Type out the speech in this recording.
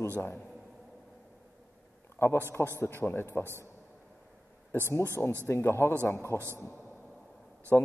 Sein. Aber es kostet schon etwas. Es muss uns den Gehorsam kosten. Sonst